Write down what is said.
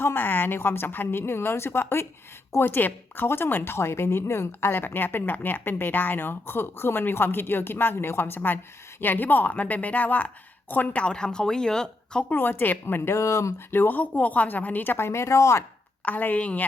เข้ามาในความสัมพันธ์นิดนึงแล้วรู้สึกว่าเอ้ย กลัวเจ็บเขาก็จะเหมือนถอยไปนิดนึงอะไรแบบเนี้ยเป็นแบบเนี้ยเป็นไปได้เนาะคือมันมีความคิดเยอะคิดมากอยู่ในความสัมพันธ์ อย่างที่บอกมันเป็นไปได้ว่า คนเก่าทำเขาไว้เยอะเขากลัวเจ็บเหมือนเดิม หรือว่าเขากลัวความสัมพันธ์นี้จะไปไม่รอด อะไรอย่างเงี้ย